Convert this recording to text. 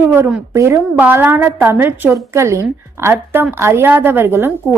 வரும் பெரும்பாலான தமிழ்ச் சொற்களின் அர்த்தம் அறியாதவர்களும் கூட.